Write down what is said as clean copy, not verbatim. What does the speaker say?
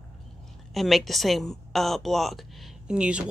And make the same block and use